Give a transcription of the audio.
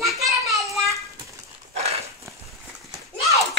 La caramella.